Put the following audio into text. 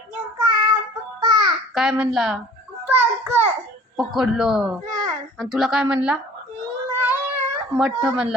काय म्हणला? पकडलो. आणि तुला काय म्हणला? मठ्ठ म्हणला.